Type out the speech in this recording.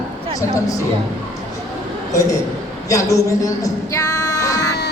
ฉันทำเสียง เคยเห็น อยากดูไหมฮะ อยาก